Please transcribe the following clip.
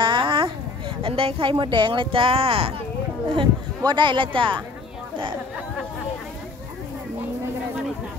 อันได้ไข่มดแดงแล้วจ้า บ่ได้แล้วจ้า จ้า